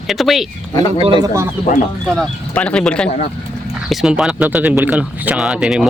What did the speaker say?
Ito po eh, Anak ni Vulcan. Panak ni Vulcan. Mismong panak daw ito ni Vulcan. Tsaka din.